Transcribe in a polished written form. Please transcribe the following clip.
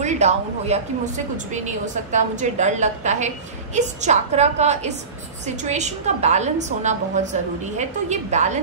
Down हो या कि मुझसे कुछ भी नहीं हो सकता, मुझे डर लगता है। इस चाक्रा का, इस सिचुएशन का बैलेंस होना बहुत ज़रूरी है। तो ये बैलेंस।